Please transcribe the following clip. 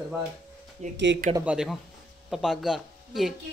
बार ये केक का डब्बा देखो पापा का ये।